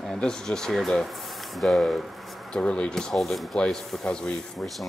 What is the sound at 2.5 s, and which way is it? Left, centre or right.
Speech, left.